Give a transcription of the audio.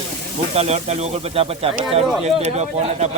47, 48, 49, 50, 50 રૂપિયા, 1, 2, 2, 3.75.